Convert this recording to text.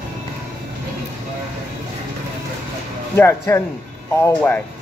Yeah, 10 all the way.